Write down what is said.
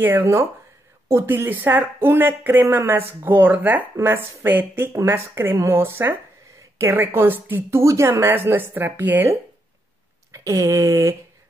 Invierno, utilizar una crema más gorda, más fétic, más cremosa, que reconstituya más nuestra piel.